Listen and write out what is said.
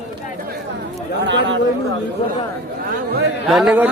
నన్ను.